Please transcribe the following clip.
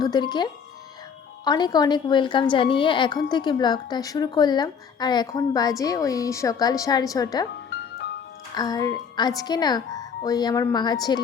বন্ধুদেরকে অনেক অনেক welcome জানিয়ে এখন থেকে ব্লগটা শুরু করলাম। আর এখন বাজে ওই সকাল 6:30। আর আজকে না ওই আমার মা ছেলে।